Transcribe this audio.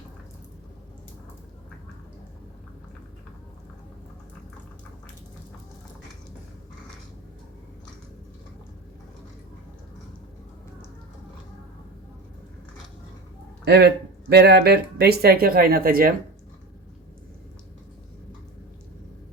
Evet, beraber 5 dakika kaynatacağım.